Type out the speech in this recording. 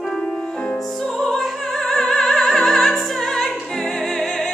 So herzlich.